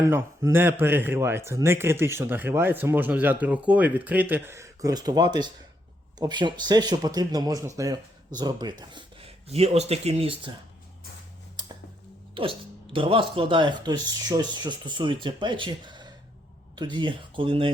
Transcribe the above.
Не перегрівається, не критично нагрівається, можна взяти рукою, відкрити, користуватись. В общем, все, що потрібно, можна з нею зробити. Є ось таке місце. Хтось дрова складає, хтось щось, що стосується печі. Тоді, коли нею